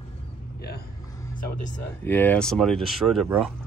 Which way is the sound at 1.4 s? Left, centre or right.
Left.